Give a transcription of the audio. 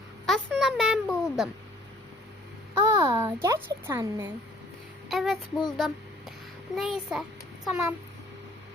Aslında ben buldum. Aa, gerçekten mi? Evet, buldum. Neyse, tamam.